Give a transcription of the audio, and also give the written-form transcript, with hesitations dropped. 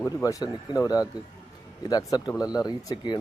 ഒരു പക്ഷേ നിൽക്കുന്ന ഒരാൾക്ക് ഇത് അക്സെപ്റ്റബിൾ അല്ല, റീചെക്ക് ചെയ്യണം.